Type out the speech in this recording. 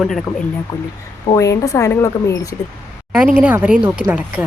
കൊണ്ട് നടക്കും എല്ലാ കൊല്ലും. പോയേണ്ട സാധനങ്ങളൊക്കെ മേടിച്ചിട്ട് ഞാനിങ്ങനെ അവരെയും നോക്കി നടക്കുക.